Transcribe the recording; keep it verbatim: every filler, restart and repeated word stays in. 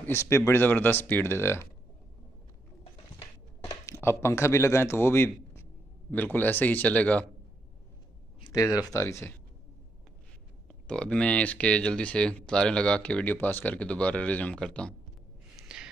इस पर बड़ी ज़बरदस्त स्पीड देता है। आप पंखा भी लगाएं तो वो भी बिल्कुल ऐसे ही चलेगा तेज़ रफ्तारी से। तो अभी मैं इसके जल्दी से तारें लगा के वीडियो पास करके दोबारा रिज्यूम करता हूँ।